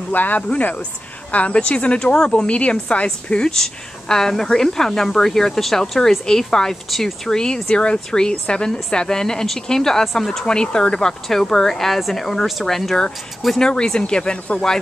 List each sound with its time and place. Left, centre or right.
0.1 s speech: left; by 7.2 s centre
7.2 s speech: centre